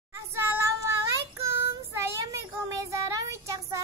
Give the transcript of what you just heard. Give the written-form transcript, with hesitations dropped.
Assalamualaikum, saya Mego Mezara Wicaksana.